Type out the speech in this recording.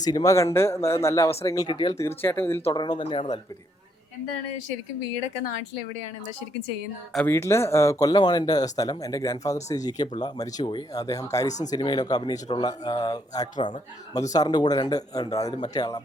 Cinema കണ്ട് നല്ല അവസരങ്ങൾ കിട്ടിയാൽ തീർച്ചയായിട്ടും ഇതിൽ തുടരണമെന്ന് തന്നെയാണ് താല്പര്യം. എന്താണ് ശരിക്കും വീടൊക്കെ നാട്ടിൽ എവിടെയാണ്, എന്താ ശരിക്കും ചെയ്യുന്നത്? വീട്ടിൽ കൊല്ലമാണ് എന്റെ സ്ഥലം. എന്റെ grand father Shri GK Pillai മരിച്ചുപോയി. അദ്ദേഹം കാരിസൻ സിനിമയിലൊക്കെ അഭിനയിച്ചിട്ടുള്ള ആക്ടറാണ്. മധു സാറിന്റെ കൂടെ രണ്ട് ഉണ്ട്, അതിൽ മറ്റേ ആളാണ്.